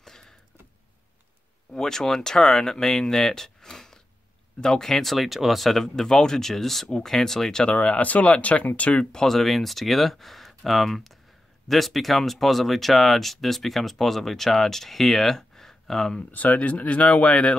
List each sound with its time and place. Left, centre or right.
0.0 s a sound: centre
1.7 s speech: centre
7.6 s speech: left
9.1 s speech: centre
16.2 s speech: left